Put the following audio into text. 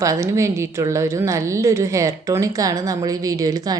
അപ്പം അതിന് വേണ്ടിയിട്ടുള്ള ഒരു നല്ലൊരു ഹെയർ ടോണിക്കാണ് നമ്മൾ ഈ വീഡിയോയിൽ.